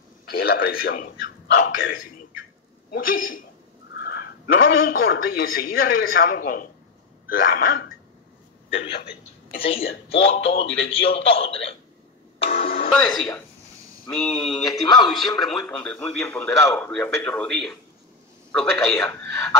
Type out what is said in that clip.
Que él aprecia mucho. No, qué decir mucho. Muchísimo. Nos vamos a un corte y enseguida regresamos con La amante de Luis Alberto. Enseguida, foto, dirección, todo tenemos. Yo decía, mi estimado y siempre muy, muy bien ponderado Luis Alberto Rodríguez López Calleja.